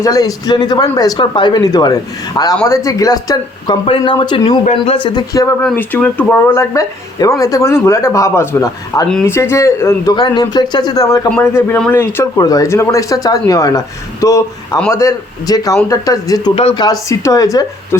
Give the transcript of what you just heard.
চাইলে স্টিলে নিতে পারেন বা স্কোয়ার পাইপে নিতে পারেন। আর আমাদের যে গ্লাসটার কোম্পানির নাম হচ্ছে new band glass. এতে কী হবে, আপনার মিষ্টিগুলো একটু বড় বড় লাগবে এবং এতে কোনোদিন ঘোলাটে ভাব আসবে না। আর নিচে যে দোকানের নেম ফ্লেক্স আছে, তো আমাদের কোম্পানি থেকে বিনামূল্যে ইনস্টল করে দেওয়া হয়, এর জন্য কোনো এক্সট্রা চার্জ নেওয়া হয় না। তো আমাদের যে কাউন্টারটা, যে টোটাল কাজ সিটটা হয়েছে, তো।